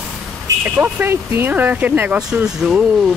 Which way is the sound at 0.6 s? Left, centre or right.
Right.